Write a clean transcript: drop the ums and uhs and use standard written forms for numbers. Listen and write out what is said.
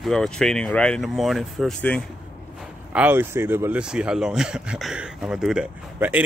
Do our training right in the morning, first thing. I always say that, but let's see how long I'm gonna do that. But